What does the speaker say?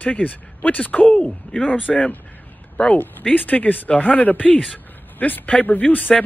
Tickets, which is cool. You know what I'm saying? Bro, these tickets, 100 a piece. This pay-per-view,